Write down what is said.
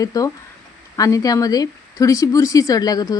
येतो आणि त्यामध्ये थोडीशी बुरशी चढल्यागत होतं.